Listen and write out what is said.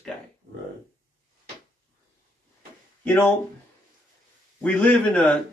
Guy. Right. You know, we live in a